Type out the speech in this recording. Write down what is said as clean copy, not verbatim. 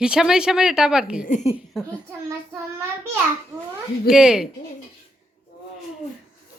হিসামে হিসামে এটা আবার কি? কে?